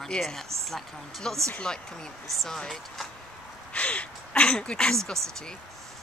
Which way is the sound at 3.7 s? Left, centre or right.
Centre.